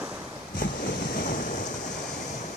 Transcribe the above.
(no speech)